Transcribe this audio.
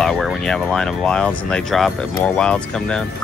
Where when you have a line of wilds and they drop it, more wilds come down.